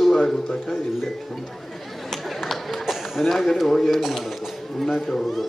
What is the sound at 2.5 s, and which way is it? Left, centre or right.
Run, centre.